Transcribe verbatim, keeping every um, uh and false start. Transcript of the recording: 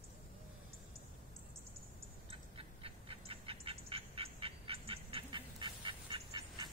(no speech)